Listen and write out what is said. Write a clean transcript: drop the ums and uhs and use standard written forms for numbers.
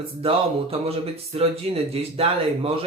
Z domu, to może być z rodziny, gdzieś dalej, może.